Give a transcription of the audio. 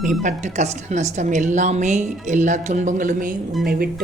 நீ பட்ட கஷ்ட நஷ்டம் எல்லாமே, எல்லா துன்பங்களுமே உன்னை விட்டு.